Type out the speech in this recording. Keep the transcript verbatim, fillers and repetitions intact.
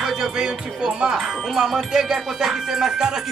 Pois eu venho te informar, uma manteiga consegue ser mais cara que